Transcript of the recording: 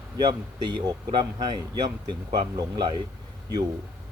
ย่อมตีอกร่ำไห้ ย่อมถึงความหลงใหลอยู่